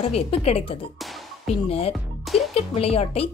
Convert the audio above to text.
வரவேற்பு கிடைத்தது. பின்னர் கிரிக்கெட் விளையாட்டை